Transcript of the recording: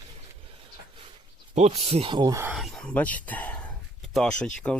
О, бачите, пташечка.